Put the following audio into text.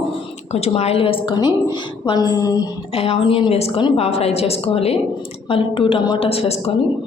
కొంచెం ఆయిల్ వేసుకొని 1 ఆనియన్ వేసుకొని బాగా ఫ్రై చేసుకోవాలి. మళ్ళీ 2 టమోటాస్ వేసుకొని.